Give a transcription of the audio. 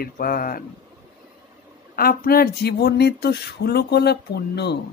পান। আপনার জীবনে তো 16 কলা পূর্ণ।